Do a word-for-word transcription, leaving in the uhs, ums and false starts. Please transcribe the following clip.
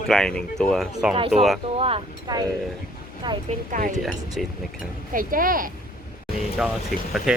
ไก่หนึ่งตัวสองตัว ไก่สองตัว ไก่ เออ ไก่เป็นไก่ นี่ที่แอสจิตนะครับ ไก่แจ้ นี่ก็ถึงประเทศ